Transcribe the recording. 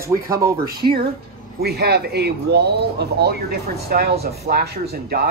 As we come over here, we have a wall of all your different styles of flashers and